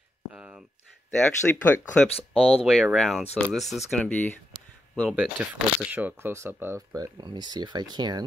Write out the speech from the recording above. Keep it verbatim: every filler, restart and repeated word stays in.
Um, they actually put clips all the way around, so this is gonna be a little bit difficult to show a close-up of, but let me see if I can.